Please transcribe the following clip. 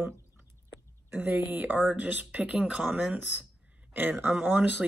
They are just picking comments, and I'm honestly